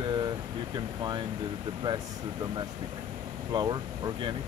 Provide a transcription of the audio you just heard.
You can find the best domestic flour, organic.